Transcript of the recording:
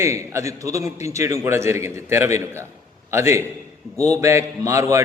అది తుదముట్టించేయడం కూడా జరిగింది తెర వెనుక. అదే గో బ్యాక్ మార్వాడి.